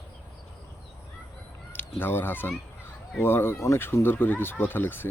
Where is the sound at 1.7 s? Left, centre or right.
Left.